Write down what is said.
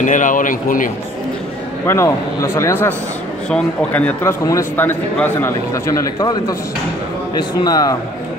Ahora en junio. Bueno, las alianzas son o candidaturas comunes están estipuladas en la legislación electoral, entonces es una